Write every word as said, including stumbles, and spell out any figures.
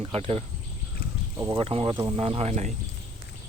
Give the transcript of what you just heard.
ঘাটের অবকাঠামোগত উন্নয়ন হয় নাই।